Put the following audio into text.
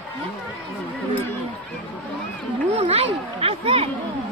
নাই আছে।